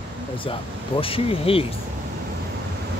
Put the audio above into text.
Is at Bushy Heath.